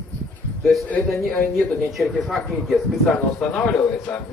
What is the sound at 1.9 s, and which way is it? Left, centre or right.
Speech, centre.